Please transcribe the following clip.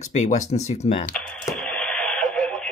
XB Weston-super-Mare.